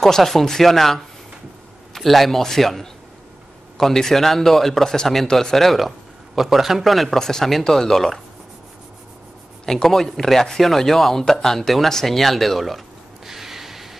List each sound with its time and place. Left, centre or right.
0.0 s speech: centre
9.7 s speech: centre
13.3 s a sound: centre